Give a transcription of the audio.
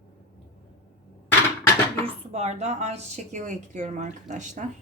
Bir su bardağı ayçiçek yağı ekliyorum arkadaşlar.